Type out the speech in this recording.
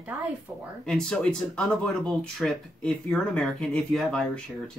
Die for. And so it's an unavoidable trip if you're an American, if you have Irish heritage.